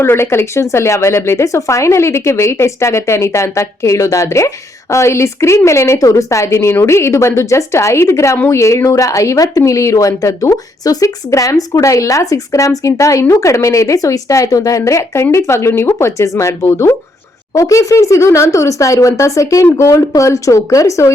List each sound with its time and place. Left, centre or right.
0.0 s a woman's voice: left